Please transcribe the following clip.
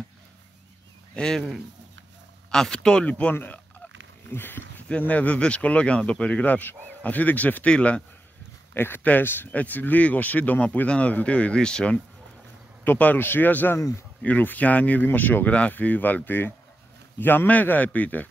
Αυτό λοιπόν, δεν βρίσκω λόγια να το περιγράψω. Αυτή την ξεφτύλα, εχτες, έτσι λίγο σύντομα που είδα ένα δελτίο ειδήσεων, το παρουσίαζαν οι Ρουφιάνοι, οι δημοσιογράφοι, οι Βαλτοί, για μέγα επίτευγμα.